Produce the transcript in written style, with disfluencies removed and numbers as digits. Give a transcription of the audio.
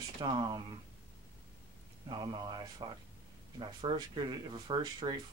No, my last fuck. My first straight.